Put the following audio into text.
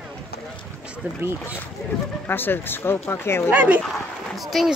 To the beach. I said scope. I can't wait. This thing is.